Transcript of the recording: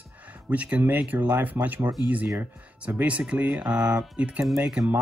which can make your life much more easier. So basically, it can make a